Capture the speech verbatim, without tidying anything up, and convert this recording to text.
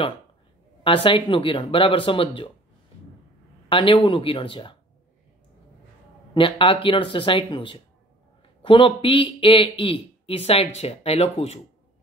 આ સાઠનું કિરણ, બરાબર સમજજો. આ નેવુંનું કિરણ છે ને આ કિરણ છે સાઠનું છે. ખૂણો પી એ ઈ એ સાઠ છે, અહીં લખું છું.